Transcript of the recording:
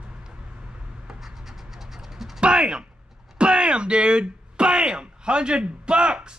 Bam! Bam, dude! Bam! $100!